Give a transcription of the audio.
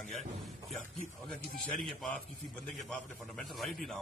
है कि अगर किसी शहरी के पास, किसी बंदे के पास अपने फंडामेंटल राइट ही ना।